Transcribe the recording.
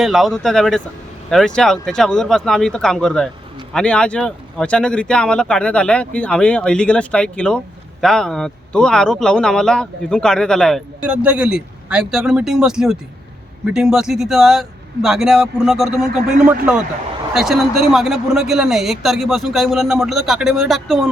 लावत होत्या त्यावेळेसच्या त्याच्या अगोदरपासून आम्ही इथं काम करत आहे आणि आज अचानकरित्या आम्हाला काढण्यात आलं आहे की आम्ही इलिगल स्ट्राईक केलो, तो आरोप लावून आम्हाला इथून काढण्यात आला आहे. रद्द केली. आयुक्ताकडे मिटिंग बसली होती. मिटिंग बसली, तिथं मागण्या पूर्ण करतो म्हणून कंपनीने म्हटलं होतं. त्याच्यानंतरही मागण्या पूर्ण केल्या नाही. 1 तारखेपासून काही मुलांना म्हटलं तर काकडेमध्ये टाकतो म्हणून.